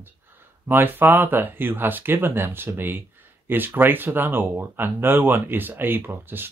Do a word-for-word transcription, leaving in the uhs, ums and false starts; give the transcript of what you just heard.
My Father who has given them to me is greater than all, and no one is able to